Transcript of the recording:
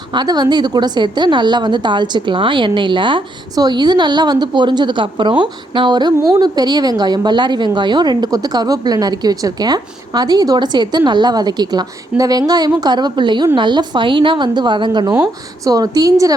அதை வந்து இது கூட சேர்த்து நல்லா வந்து தாளிச்சிக்கலாம் எண்ணெயில். ஸோ இது நல்லா வந்து பொரிஞ்சதுக்கப்புறம் நான் ஒரு 3 பெரிய வெங்காயம், பல்லாரி வெங்காயம், 2 கொத்து கருவேப்பிலை நறுக்கி வச்சுருக்கேன். அதையும் இதோட சேர்த்து நல்லா வதக்கிக்கலாம். இந்த வெங்காயமும் கருவேப்பிலையும் நல்லா ஃபைனாக வந்து வதங்கணும். ஸோ தீஞ்சிற